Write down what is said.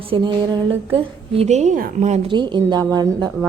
நேயர்களுக்கு இதே மாதிரி இந்த.